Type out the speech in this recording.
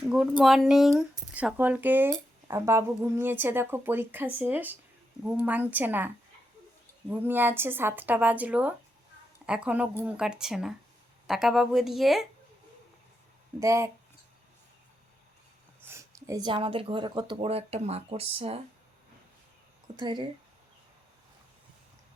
Good morning সকলকে। আর বাবু ঘুমিয়েছে দেখো, পরীক্ষা শেষ, ঘুম ভাঙছে না, ঘুমিয়ে আছে। 7টা বাজলো, এখনও ঘুম কাটছে না। টাকা বাবু এদিকে দেখ, এই যে আমাদের ঘরে কত বড় একটা মাকড়সা, কোথায় রে?